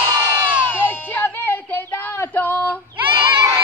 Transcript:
Che ci avete dato?